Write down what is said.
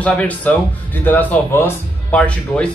A versão de The Last of Us Parte 2.